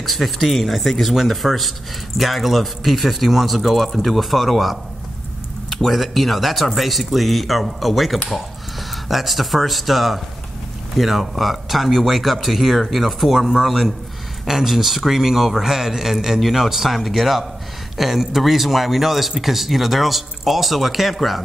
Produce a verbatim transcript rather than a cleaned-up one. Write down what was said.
Fifteen, I think, is when the first gaggle of P fifty-ones will go up and do a photo op. Where, the, you know, that's our basically our, a wake-up call. That's the first, uh, you know, uh, time you wake up to hear, you know, four Merlin engines screaming overhead, and, and you know it's time to get up. And the reason why we know this, because, you know, there's also a campground.